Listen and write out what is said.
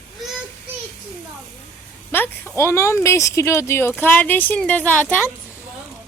Büyüktüğü için aldım. Bak 10-15 kilo diyor. Kardeşin de zaten.